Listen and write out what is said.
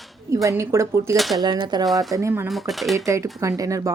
ఇవన్నీ కూడా పూర్తిగా చల్లారిన తర్వాతనే మనం ఒక air tight container.